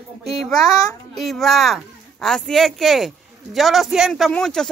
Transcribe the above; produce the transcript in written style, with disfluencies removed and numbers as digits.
Y va y va. Así es que yo lo siento mucho.